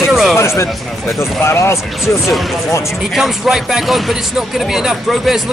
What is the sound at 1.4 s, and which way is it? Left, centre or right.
Speech, left.